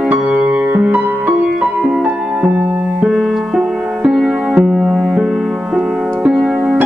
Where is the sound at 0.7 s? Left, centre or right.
Right.